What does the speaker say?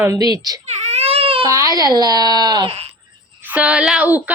Beach. काय झालं? सला उका.